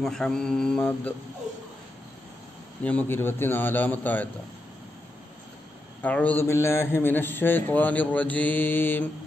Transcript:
മുഹമ്മദ്. നമുക്ക് 24-ാമത്തെ ആയത്താണ്. അഊദു ബില്ലാഹി മിനശ് ശൈത്വാനിർ റജീം.